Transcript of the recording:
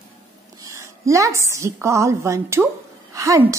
Let's recall 1 to 100.